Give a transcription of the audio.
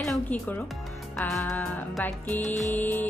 লওঁ কি কৰোঁ। বাকী।